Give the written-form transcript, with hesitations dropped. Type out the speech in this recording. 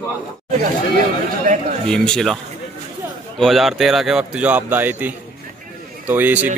भीमशिला 2013 के वक्त जो आपदा आई थी तो ये इसी।